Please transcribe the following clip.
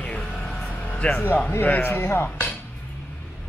这样。是啊，你也会切哈。